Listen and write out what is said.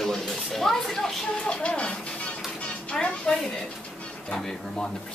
Why is it not showing up there? I am playing it. Maybe remind the.